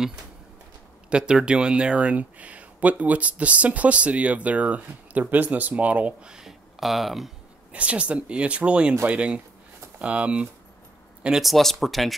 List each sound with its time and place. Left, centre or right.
1.1 s speech: centre
7.7 s speech: centre
11.2 s speech: centre